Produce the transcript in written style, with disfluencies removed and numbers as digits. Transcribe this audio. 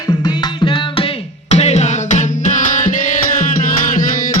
தீடவே. தன்னானே நானே.